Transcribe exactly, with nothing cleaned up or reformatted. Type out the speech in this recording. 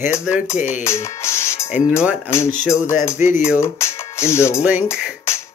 Heather K. And you know what? I'm gonna show that video in the link.